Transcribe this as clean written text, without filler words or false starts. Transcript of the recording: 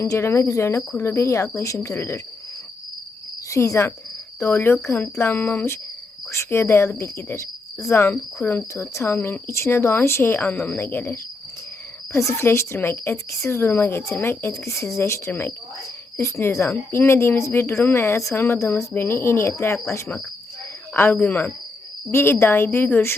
İncelemek üzerine kurulu bir yaklaşım türüdür. Suizan, doğruluğu kanıtlanmamış kuşkuya dayalı bilgidir. Zan, kuruntu, tahmin, içine doğan şey anlamına gelir. Pasifleştirmek, etkisiz duruma getirmek, etkisizleştirmek. Hüsnü zan, bilmediğimiz bir durum veya tanımadığımız birine iyi niyetle yaklaşmak. Argüman, bir iddiayı, bir görüşü.